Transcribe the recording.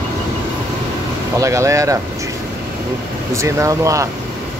Fala, galera, buzinando a.